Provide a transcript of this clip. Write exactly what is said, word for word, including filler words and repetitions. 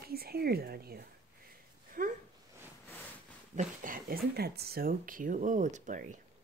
These hairs on you. Huh? Look at that. Isn't that so cute? Oh, it's blurry.